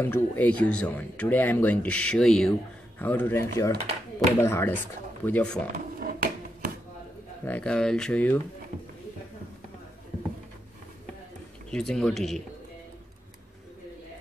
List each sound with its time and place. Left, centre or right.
0.0 s speech: centre
5.9 s a sound: right
7.4 s speech: centre
11.7 s speech: centre